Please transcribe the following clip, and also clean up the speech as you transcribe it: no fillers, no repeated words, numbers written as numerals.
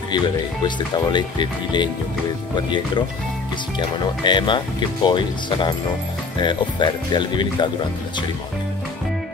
Scrivere in queste tavolette di legno che vedete qua dietro, che si chiamano ema, che poi saranno offerte alle divinità durante la cerimonia.